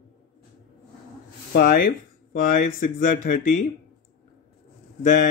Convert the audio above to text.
5, 5, 6 are 30, then